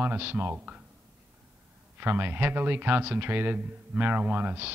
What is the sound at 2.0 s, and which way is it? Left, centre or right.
Speech, right.